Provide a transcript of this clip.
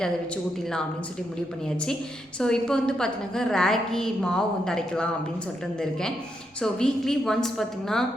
அதை வச்சு ஊட்டிடலாம் அப்படின்னு சொல்லிட்டு முடிவு பண்ணியாச்சு. ஸோ இப்போ வந்து பார்த்தீங்கன்னாக்கா ராகி மாவு வந்து அரைக்கலாம் அப்படின்னு சொல்லிட்டு வந்திருக்கேன். So weekly once பார்த்திங்கன்னா.